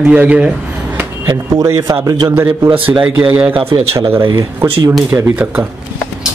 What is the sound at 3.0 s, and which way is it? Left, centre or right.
Speech, centre.